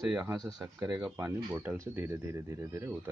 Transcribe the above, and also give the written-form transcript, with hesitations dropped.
यहाँ से शक्कर का पानी बोतल से धीरे धीरे धीरे धीरे उतर।